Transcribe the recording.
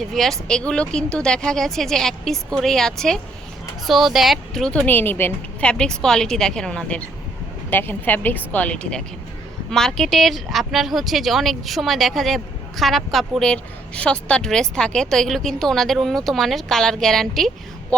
Viewers, এগুলো কিন্তু দেখা গেছে যে এক পিস করেই আছে, সো that দ্রুত নিয়ে নেবেন। ফ্যাব্রিক্স কোয়ালিটি দেখেন ওনাদের, দেখেন ফ্যাব্রিক্স কোয়ালিটি দেখেন। মার্কেটের আপনার হচ্ছে যে অনেক সময় দেখা যায় খারাপ কাপড়ের সস্তা ড্রেস থাকে, তো এগুলো কিন্তু ওনাদের উন্নত মানের, কালার গ্যারান্টি।